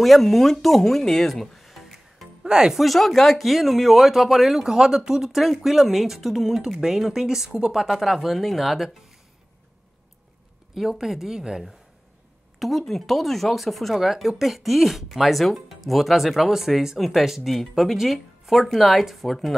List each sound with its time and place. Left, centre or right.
0.0 s speech: centre
2.4 s speech: centre
2.8 s speech: centre
10.7 s speech: centre
12.5 s speech: centre